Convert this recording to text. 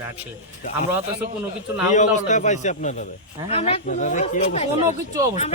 আটকে। আমরা অথচ কোনো কিছু না কি অবস্থায় পাইছে আপনারা? হ্যাঁ, আপনারা কি অবস্থা? কোনো কিছু অবস্থা।